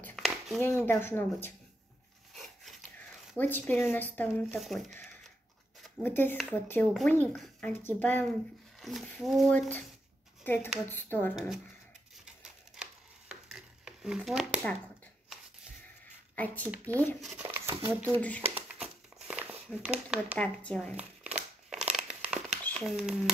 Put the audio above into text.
Ее не должно быть. Вот теперь у нас там такой. Вот этот вот треугольник отгибаем вот эту вот сторону. Вот так вот. А теперь вот тут вот так делаем.